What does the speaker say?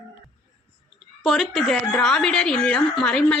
பொருத்துக. திராவிடர் இல்லம், மறைமலை.